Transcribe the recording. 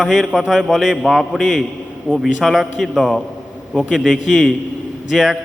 বিবাহের কথায় বলে, বাপরে, ও বিশালাক্ষীর দহ, ওকে দেখি যে এক।